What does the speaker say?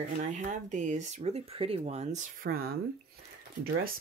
And I have these really pretty ones from Dress.